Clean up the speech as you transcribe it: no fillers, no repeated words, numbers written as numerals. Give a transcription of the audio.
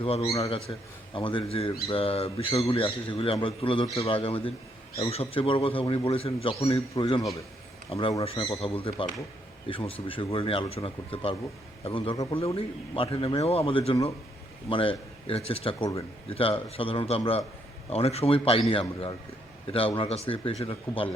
ভাবে ওনার কাছে আমাদের যে বিষয়গুলি আছে সেগুলি আমরা তুলে ধরতে হবে আগামী দিন। এবং সবচেয়ে বড় কথা, উনি বলেছেন যখনই প্রয়োজন হবে আমরা ওনার সঙ্গে কথা বলতে পারবো, এই সমস্ত বিষয়গুলো নিয়ে আলোচনা করতে পারবো এবং দরকার পড়লে উনি মাঠে নেমেও আমাদের জন্য মানে এটা চেষ্টা করবেন, যেটা সাধারণত আমরা অনেক সময় পাইনি আমরা আর কি। এটা ওনার কাছ থেকে পেয়ে সেটা খুব ভালো।